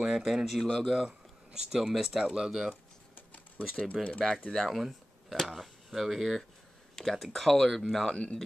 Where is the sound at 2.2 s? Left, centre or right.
Right.